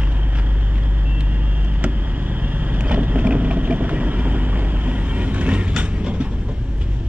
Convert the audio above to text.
(no speech)